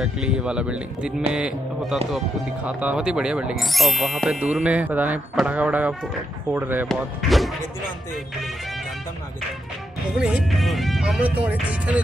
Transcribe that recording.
Exactly ये वाला building दिन में होता तो आपको दिखाता, बहुत ही बढ़िया बिल्डिंग है। और वहाँ पे दूर में पता नहीं पटाखा वटाखा फोड़ रहे हैं बहुत। আগের দিনও আনতে ভুলে গেছিলাম, জানতাম না আগের দিন। ওখানে আমরা তোমার এইখানে।